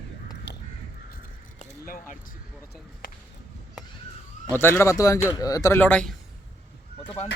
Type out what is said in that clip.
എല്ലാം അടിച്ച് കുറച്ച്. മൊത്തം 10-15 എത്ര ലോഡായി? മൊത്തം.